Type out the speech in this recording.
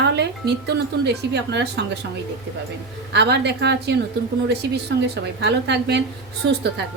তাহলে নিত্য নতুন রেসিপি আপনারা সঙ্গে সঙ্গেই দেখতে পাবেন। আবার দেখা হচ্ছে নতুন কোনো রেসিপির সঙ্গে। সবাই ভালো থাকবেন, সুস্থ থাকবেন।